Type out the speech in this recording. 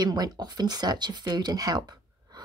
Jim went off in search of food and help.